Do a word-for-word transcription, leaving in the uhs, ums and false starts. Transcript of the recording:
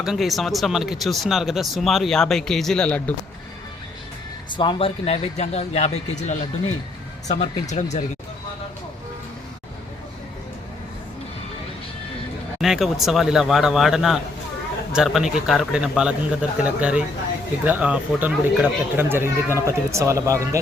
భాగంగా ఈ సంవత్సరం మనకి చూస్తున్నారు కదా, సుమారు యాభై కేజీల లడ్డు స్వామివారికి నైవేద్యంగా యాభై కేజీల లడ్డుని సమర్పించడం జరిగింది. వినాయక ఉత్సవాలు ఇలా వాడవాడన జరపనికి కారకుడైన బాలగంగాధర్ తిలక్ గారి విగ్రహ ఫోటోను కూడా ఇక్కడ పెట్టడం జరిగింది గణపతి ఉత్సవాల భాగంగా.